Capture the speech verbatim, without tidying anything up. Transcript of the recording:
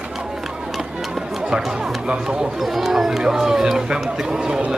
Tack som Ola sa så hamnar vi alltså vid den femte kontrollen.